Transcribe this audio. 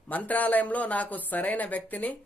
మంత్రాలయంలో నాకు సరైన వ్యక్తిని.